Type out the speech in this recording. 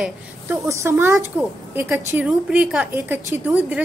तो उस समाज को एक अच्छी रूपरेखा, एक अच्छी दूरदृष्टि।